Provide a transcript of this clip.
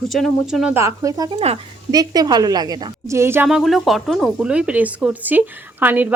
ঘুচনো মুচনো দাগ হয়ে থাকে না, দেখতে ভালো লাগে না। যেই জামাগুলো কটন ওগুলোই প্রেস করছি। হানির।